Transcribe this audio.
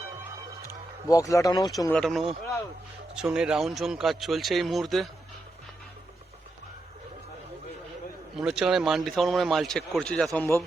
Box লাটানো, চোং লাটানো, চোঙে round চোং কাজ চলছে এই মুহূর্তে। মনে হচ্ছে এখানে মান্ডি সাউন্ড মানে মাল চেক করছে যা সম্ভব।